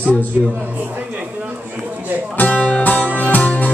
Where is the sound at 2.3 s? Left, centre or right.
Left.